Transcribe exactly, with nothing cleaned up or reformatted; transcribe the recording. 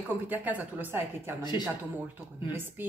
I compiti a casa tu lo sai che ti hanno aiutato Sì, sì. molto con il Mm. respiro.